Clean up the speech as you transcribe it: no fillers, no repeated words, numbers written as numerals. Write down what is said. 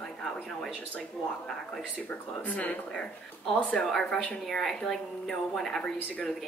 Like that, we can always just like walk back like super close to Lake Claire. Also, our freshman year, I feel like no one ever used to go to the